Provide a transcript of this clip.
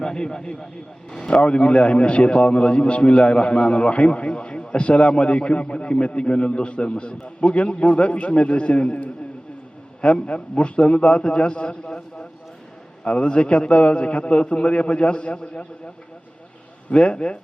Euzu billahi mineşşeytanirracim. Bismillahirrahmanirrahim. Esselamu aleyküm kıymetli gönül dostlarımız. Bugün burada üç medresenin hem burslarını dağıtacağız. Arada zekatlar var, zekat dağıtımları yapacağız. Ve